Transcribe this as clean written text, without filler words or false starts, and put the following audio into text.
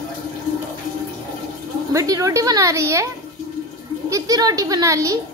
बेटी रोटी बना रही है, कितनी रोटी बना ली?